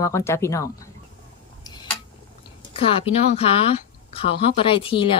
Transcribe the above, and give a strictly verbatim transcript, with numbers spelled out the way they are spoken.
วก่อนจ้ะพี่น้อง ค่ะพี่น้องคะข้าวเฮาก็ได้ที่แล้ว